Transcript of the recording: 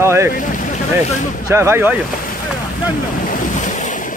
هيك هيك شايف. أيوه أيوه.